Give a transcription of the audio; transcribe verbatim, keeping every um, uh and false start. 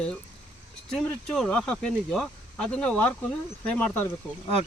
Steam rich rough ಏನಿದೆಯೋ ಅದನ್ನು ವಾರಕ್ಕೊಮ್ಮೆ ಸ್ಪ್ರೇ ಮಾಡ್ತಾ ಇರಬೇಕು. ಓಕೆ.